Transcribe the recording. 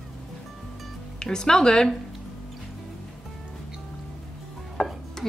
They smell good.